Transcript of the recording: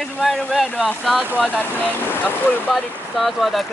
This morning we do a saltwater cleanse, a full body saltwater.